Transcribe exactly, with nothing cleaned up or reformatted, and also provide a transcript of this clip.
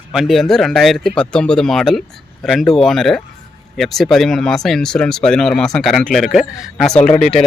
வண்டி வந்து ரெண்டாயிரத்தி பத்தொம்பது மாடல், ரெண்டு ஓனரு, எஃப்சி பதிமூணு மாதம், இன்சூரன்ஸ் பதினோரு மாதம் கரண்ட்டில் இருக்குது. நான் சொல்கிற டீட்டெயில்.